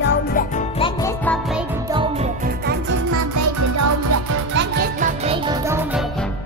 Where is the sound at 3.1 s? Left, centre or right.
Right.